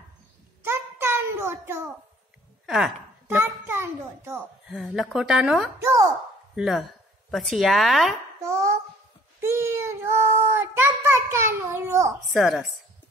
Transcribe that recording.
તતાનો તો. આ તતાનો તો. લખોટાનો તો. લ. પછી આ તો પીરો ટપટાનો લો. સરસ.